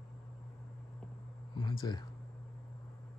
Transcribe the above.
Mv zeiz.